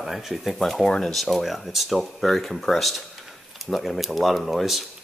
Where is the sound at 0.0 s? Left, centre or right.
Centre.